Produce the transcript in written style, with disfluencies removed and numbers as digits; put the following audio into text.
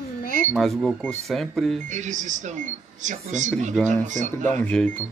Mas o Goku sempre ganha, sempre dá um jeito.